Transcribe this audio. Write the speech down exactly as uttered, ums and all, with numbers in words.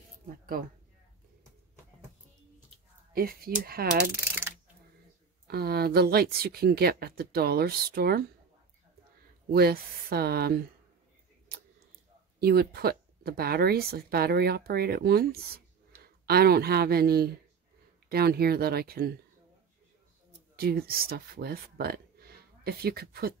Let go. If you had uh, the lights you can get at the dollar store with, um, you would put the batteries, like battery operated ones. I don't have any down here that I can do the stuff with, but if you could put